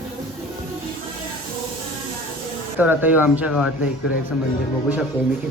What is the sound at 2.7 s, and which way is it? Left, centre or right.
Speech, centre.